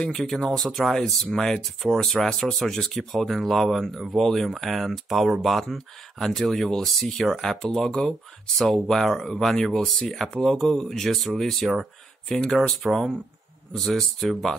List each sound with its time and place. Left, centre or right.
0.1 s speech: centre
12.3 s speech: centre